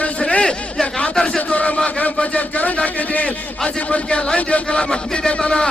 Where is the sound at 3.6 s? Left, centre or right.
Left.